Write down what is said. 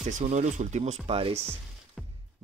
Este es uno de los últimos pares.